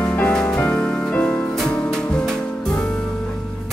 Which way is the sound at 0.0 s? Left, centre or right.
Centre.